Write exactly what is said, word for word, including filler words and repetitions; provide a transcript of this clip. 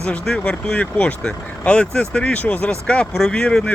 Завжди вартує кошти. Але це старішого зразка, провірений.